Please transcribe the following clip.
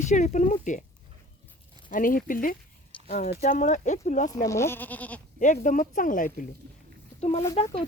शेळी पण मोठी आहे आणि ही पिल्ली त्यामुळं एक पिल्लू असल्यामुळं एकदमच चांगला आहे पिल्लू. तुम्हाला दाखवते.